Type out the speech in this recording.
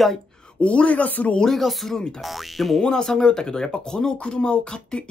合い。俺がする、俺がするみたいな。でもオーナーさんが言ったけど、やっぱこの車を買って